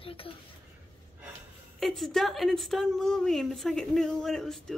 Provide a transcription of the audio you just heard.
It's done, and it's done moving. It's like it knew what it was doing.